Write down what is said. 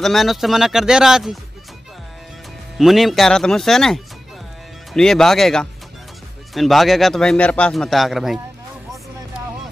तो मैंने उससे मना कर दिया रहा थी। मुनीम कह रहा था मुझसे ना ये भागेगा, मैंने भागेगा तो भाई मेरे पास मत आकर भाई।